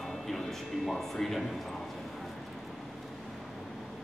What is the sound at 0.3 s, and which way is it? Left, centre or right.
Speech, centre.